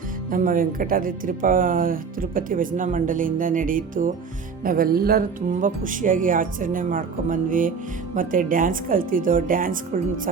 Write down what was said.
ನಮ್ಮ ವೆಂಕಟಾದ್ರಿ ತಿರುಪತಿ ಭಜನಾ ಮಂಡಳಿಯಿಂದ ನಡೆಯಿತು. ನಾವೆಲ್ಲರೂ ತುಂಬ ಖುಷಿಯಾಗಿ ಆಚರಣೆ ಮಾಡ್ಕೊಂಬಂದ್ವಿ. ಮತ್ತು ಡ್ಯಾನ್ಸ್ ಕಲ್ತಿದ್ದೋ, ಡ್ಯಾನ್ಸ್ಗಳನ್ನ.